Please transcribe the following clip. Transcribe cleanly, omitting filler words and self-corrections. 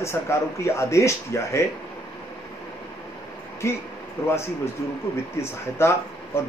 सरकारों को आदेश दिया है कि प्रवासी मजदूरों को वित्तीय सहायता और।